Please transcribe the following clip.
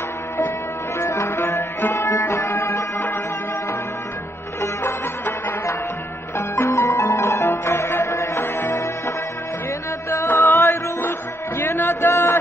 Yenə də ayrılıq, yenə də.